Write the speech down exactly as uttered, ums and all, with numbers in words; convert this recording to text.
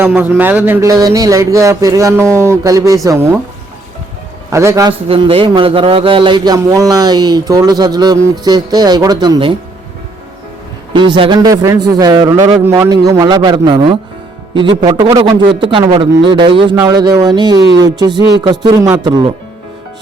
అసలు మేత తింటలేదని లైట్గా పెరుగన్నం కలిపేసాము, అదే కాస్త తింది. మళ్ళీ తర్వాత లైట్గా మూలన ఈ చోళ్ళు సజ్జలు మిక్స్ చేస్తే అవి కూడా తింది. ఇది second day friends, రెండో రోజు మార్నింగ్ మళ్ళీ పెడుతున్నాను. ఇది పొట్ట కూడా కొంచెం ఎత్తు కనబడుతుంది, డైజెషన్ అవ్వలేదేమో అని. వచ్చేసి కస్తూరి మాత్రలు.